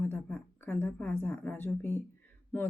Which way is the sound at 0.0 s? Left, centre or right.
Centre.